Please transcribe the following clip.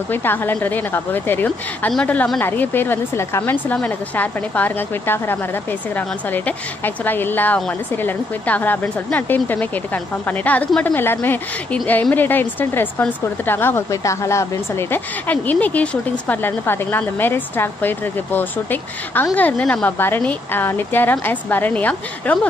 Quit ஆகலைன்றது எனக்கு அப்போவே தெரியும். அது மட்டும் இல்லாமல் நிறைய பேர் வந்து சில கமெண்ட்ஸ் எல்லாம் எனக்கு ஷேர் பண்ணி பாருங்க, குவிட் ஆகிற மாதிரி தான் பேசிக்கிறாங்கன்னு சொல்லிட்டு. ஆக்சுவலாக இல்லை, அவங்க வந்து சீரியல்லேருந்து குவிட் ஆகலை அப்படின்னு சொல்லிட்டு நான் டீம் டைமே கேட்டு கன்ஃபார்ம் பண்ணிட்டேன். அதுக்கு மட்டும் எல்லாருமே இமீடியட்டாக இன்ஸ்டன்ட் ரெஸ்பான்ஸ் கொடுத்துட்டாங்க, அவங்க குவிட் ஆகலை அப்படின்னு சொல்லிட்டு. அண்ட் இன்னைக்கு ஷூட்டிங் ஸ்பாட்லேருந்து பார்த்தீங்கன்னா அந்த மேரேஜ் ட்ராக் போயிட்டு இருக்கு இப்போ ஷூட்டிங். அங்கேருந்து நம்ம பரணி, நித்யாராம் எஸ் பரணியா ரொம்ப